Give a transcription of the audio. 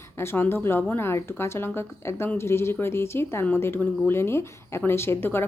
সন্ধক লবণ আর একটু কাঁচা লঙ্কা একদম ঝিরিঝিরি করে দিয়েছি, তার মধ্যে একটুখানি গুলে নিয়ে এখন এই সেদ্ধ করা।